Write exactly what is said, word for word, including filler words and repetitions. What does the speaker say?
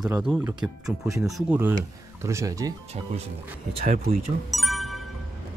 더라도 이렇게 좀 보시는 수고를 들으셔야지 잘 보일 수 있습니다. 잘 보이죠?